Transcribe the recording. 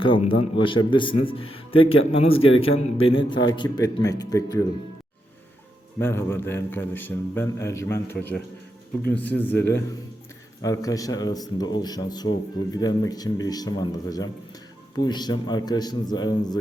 Kanalımdan ulaşabilirsiniz. Tek yapmanız gereken beni takip etmek. Bekliyorum. Merhaba değerli kardeşlerim, ben Ercüment Hoca. Bugün sizlere arkadaşlar arasında oluşan soğukluğu gidermek için bir işlem anlatacağım. Bu işlem arkadaşınızla aranızda